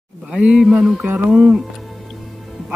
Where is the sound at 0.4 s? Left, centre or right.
Centre.